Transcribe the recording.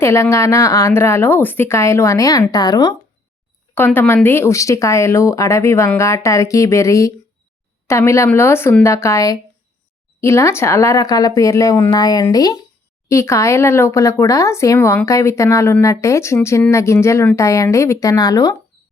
తెలంగాణ, ఆంధ్రాలో ఉస్తికాయలు అనే అంటారు. కొంతమంది ఉష్టికాయలు, అడవి వంగ, టర్కీ బెర్రీ, తమిళంలో సుందకాయ్, ఇలా చాలా రకాల పేర్లే ఉన్నాయండి. ఈ కాయల లోపల కూడా సేమ్ వంకాయ విత్తనాలు ఉన్నట్టే చిన్న చిన్న గింజలు ఉంటాయండి విత్తనాలు.